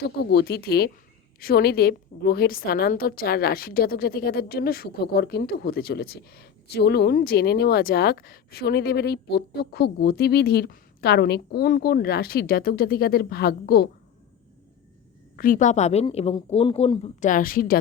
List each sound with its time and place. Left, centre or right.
0.0 s a woman's voice: left
15.4 s a woman's voice: left